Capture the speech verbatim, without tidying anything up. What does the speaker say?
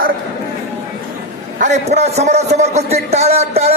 आणि पुन्हा समोरासमोर कुस्ती. टाळ्या टाळ्या.